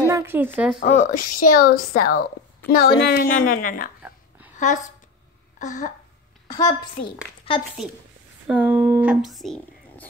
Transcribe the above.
Actually says Oh, shell cell. No. Hupsy. Hupsy. So Hupsy.